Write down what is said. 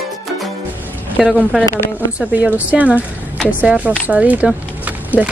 Quiero comprarle también un cepillo a Luciana que sea rosadito. De